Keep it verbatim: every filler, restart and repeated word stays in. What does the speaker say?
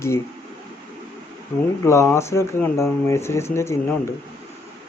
നമുക്ക് ഗ്ലാസ്സിലൊക്കെ കണ്ട മെഴ്സിഡീസിന്റെ ചിഹ്നമുണ്ട്.